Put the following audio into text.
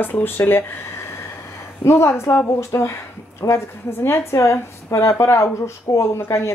Слушали. Ну ладно, слава богу, что Владик на занятия, пора уже в школу наконец.